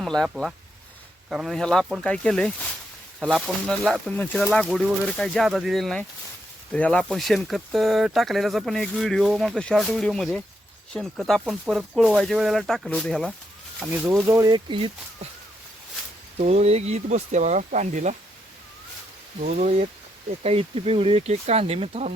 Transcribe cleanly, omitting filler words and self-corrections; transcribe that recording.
आहे आपला, कारण ह्याला आपण काय केलंय, ह्याला आपण तुम्ही म्हणशील लागवडी वगैरे काही जादा दिलेली नाही. तर ह्याला आपण शेणखत टाकलेल्याचा पण एक व्हिडिओ, मग शॉर्ट व्हिडिओमध्ये शेणखत आपण परत कुळवायच्या वेळेला टाकलं होतं ह्याला. आणि जवळजवळ एक ईत बसते बघा कांडीला, जवळजवळ एका इती एवढी एक एक कांडी मित्रांनो.